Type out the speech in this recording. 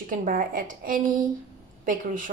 You can buy at any bakery shop.